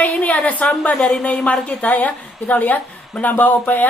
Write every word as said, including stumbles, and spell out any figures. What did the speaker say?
Ini ada samba dari Neymar kita ya. Kita lihat menambah O P R.